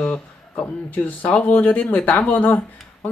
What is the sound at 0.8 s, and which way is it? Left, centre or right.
Speech, left.